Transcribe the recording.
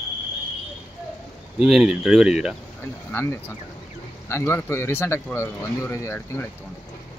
ನೀವೇನಿದ್ದೀರಿ, driver ಇದ್ದೀರಾ? ಇಲ್ಲ, ನನ್ನದೇ ಸ್ವಂತ ಗಾಡಿ. ನಾನು ಇವಾಗ ರೀಸೆಂಟಾಗಿ ತೊಗೊಳೋದು, 1.5 2 ತಿಂಗಳಾಯ್ತು ತೊಗೊಂಡು.